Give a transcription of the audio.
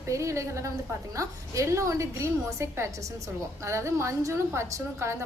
பெரிய இலைகள்லாம் வந்து பார்த்தீங்கன்னா எல்லோ வந்து கிரீன் மொசைக் பேச்சஸ்ன்னு சொல்லுவோம். அதாவது மஞ்சளும் பச்சளும் கலந்த.